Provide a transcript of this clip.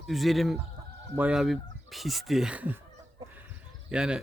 Üzerim bayağı bir pisti. Yani.